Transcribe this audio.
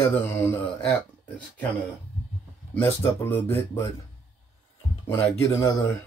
On app, it's kind of messed up a little bit, but when I get another